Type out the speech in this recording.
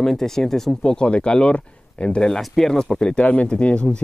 Sientes un poco de calor entre las piernas porque literalmente tienes un